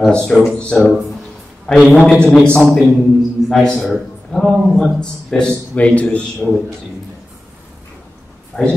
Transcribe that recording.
Stroke. So I wanted to make something nicer. I don't know what's the best way to show it to you. I